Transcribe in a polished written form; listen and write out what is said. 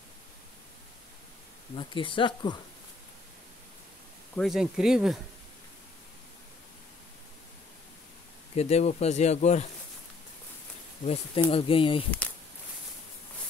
Mas que saco! Coisa incrível! O que devo fazer agora? Ver se tem alguém aí.